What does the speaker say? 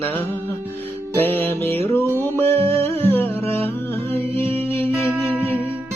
นะ แต่ไม่รู้เมื่อไร